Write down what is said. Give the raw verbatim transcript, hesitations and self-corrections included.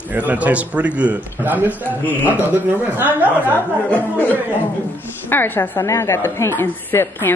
Everything tastes pretty good. Did I miss that? I thought looking around. I know. I was like, All right, y'all. So now I got the paint and sip canvas.